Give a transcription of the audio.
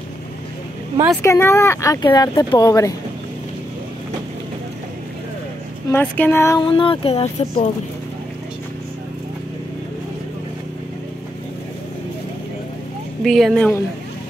Más que nada a quedarte pobre. Más que nada uno a quedarse pobre. Viene uno.